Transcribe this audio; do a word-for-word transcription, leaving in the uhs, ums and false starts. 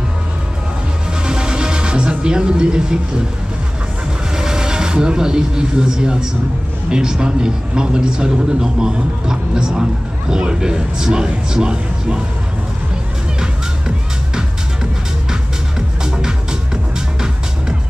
Das hat wärmende Effekte. Körperlich wie fürs Herz. Ne? Entspann dich. Machen wir die zweite Runde nochmal. Packen das an. Runde zwei, zwei, zwei.